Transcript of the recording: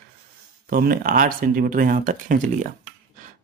तो हमने 8 सेंटीमीटर यहाँ तक खींच लिया।